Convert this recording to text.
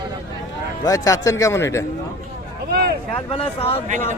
ভাই চাচ্ছেন কেমন এটা?